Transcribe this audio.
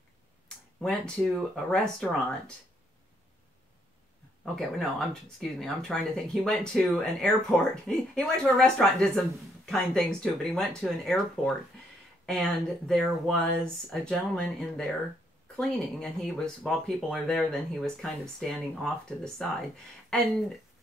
Went to a restaurant. Okay, well, no, excuse me, I'm trying to think. He went to an airport. He went to a restaurant and did some kind things too, but he went to an airport and there was a gentleman in there cleaning, and he was, while people are there, then he was kind of standing off to the side. And